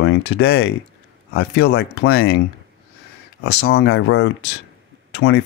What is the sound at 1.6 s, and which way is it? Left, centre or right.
Speech, left.